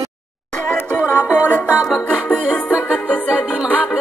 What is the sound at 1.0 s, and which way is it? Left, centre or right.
Music, right.